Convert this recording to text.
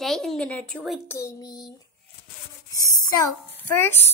Today I'm gonna do a gaming. So first.